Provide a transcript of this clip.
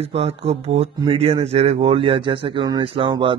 इस बात को बहुत मीडिया ने ज़ेर गौर लिया, जैसा कि उन्होंने इस्लामाबाद।